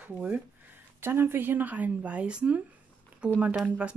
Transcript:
Cool. Dann haben wir hier noch einen weißen, wo man dann was